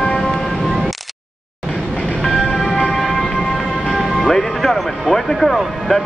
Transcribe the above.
Ladies and gentlemen, boys and girls, the